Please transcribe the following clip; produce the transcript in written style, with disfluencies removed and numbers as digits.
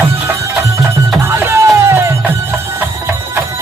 தாயே!